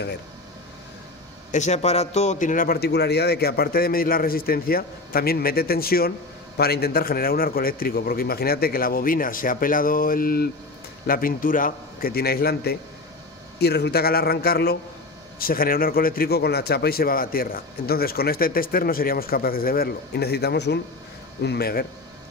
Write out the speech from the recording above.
Megger. Ese aparato tiene la particularidad de que, aparte de medir la resistencia, también mete tensión para intentar generar un arco eléctrico, porque imagínate que la bobina se ha pelado la pintura que tiene aislante y resulta que al arrancarlo se genera un arco eléctrico con la chapa y se va a tierra. Entonces con este tester no seríamos capaces de verlo y necesitamos un Megger.